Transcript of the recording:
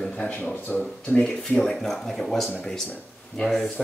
Intentional, so to make it feel like not like it wasn't a basement. Yes.